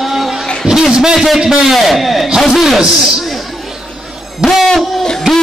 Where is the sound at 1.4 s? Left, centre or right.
Centre.